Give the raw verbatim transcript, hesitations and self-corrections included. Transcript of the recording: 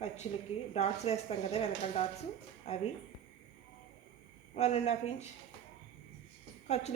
ఖర్చులకి డాట్స్ వేస్తాం కదా వెనకాల డాట్స్, అవి one and half inch ఖర్చులు.